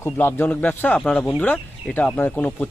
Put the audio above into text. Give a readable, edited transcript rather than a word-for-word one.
খুব লাভজনক ব্যবসা। আপনারা বন্ধুরা এটা আপনাদের কোনো।